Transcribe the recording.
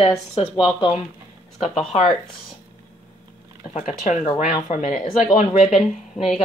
This says welcome. It's got the hearts. If I could turn it around for a minute. It's like on ribbon. And then you got